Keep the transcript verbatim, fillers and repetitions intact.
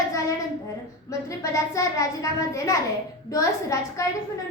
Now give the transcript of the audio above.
झाल्यानंतर मंत्रिपदाचा राजीनामा देणारे डोळस राजकारणी म्हणून.